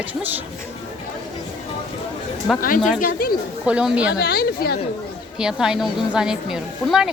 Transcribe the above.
Açmış. Bak bunlar Aynı tezgah değil mi? Kolombiya'nın. Abi aynı fiyat mı? Fiyat aynı olduğunu zannetmiyorum. Bunlar ne?